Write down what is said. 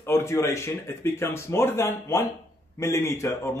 Or duration, it becomes more than 1 millimeter or.